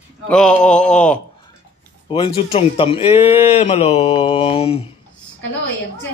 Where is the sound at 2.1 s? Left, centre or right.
Centre.